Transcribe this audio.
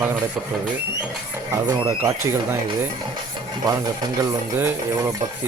நடைபெற்றது. அதனோட காட்சிகள் தான் இது. பாருங்கள், பெண்கள் வந்து எவ்வளோ பக்தி.